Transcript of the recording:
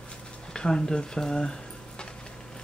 Kind of.